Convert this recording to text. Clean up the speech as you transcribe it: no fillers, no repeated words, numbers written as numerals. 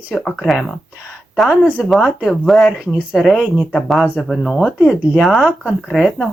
Окремо та називати верхні, середні та базові ноти для конкретного.